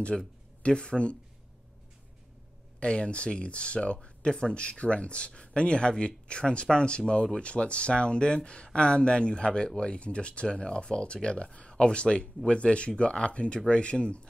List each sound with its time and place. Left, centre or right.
0.1 s speech: centre
0.6 s speech: left
2.8 s speech: left